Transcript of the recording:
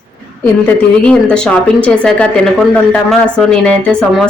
ఇంత తిరిగి ఇంత షాపింగ్ చేశాక తినకుండా ఉంటామా? సో నేనైతే సమోసా.